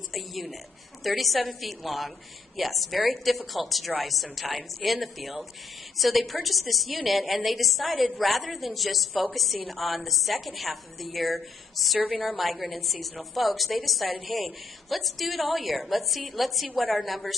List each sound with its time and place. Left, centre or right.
0.1 s a sound: centre
1.0 s a woman's voice: centre
12.0 s a woman's voice: right
12.5 s a woman's voice: centre